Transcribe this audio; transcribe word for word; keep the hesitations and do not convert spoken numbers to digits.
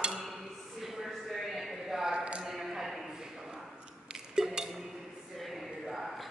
You need to be super staring at your dog, and then your head needs to come up. And then you need to be staring at your dog.